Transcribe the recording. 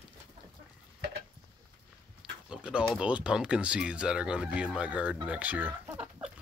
Look at all those pumpkin seeds that are going to be in my garden next year.